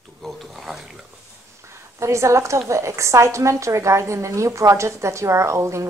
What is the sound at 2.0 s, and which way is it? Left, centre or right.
A woman's voice, right.